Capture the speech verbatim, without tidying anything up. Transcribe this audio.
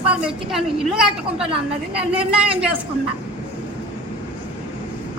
రూపాయలు తెచ్చి నేను ఇల్లు కట్టుకుంటాను అన్నది నేను నిర్ణయం చేసుకున్నా.